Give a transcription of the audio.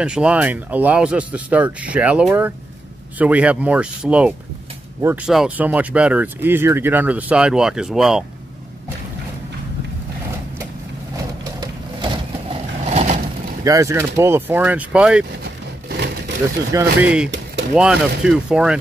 Inch line allows us to start shallower so we have more slope. Works out so much better. It's easier to get under the sidewalk as well. The guys are going to pull the 4-inch pipe. This is going to be one of two 4-inch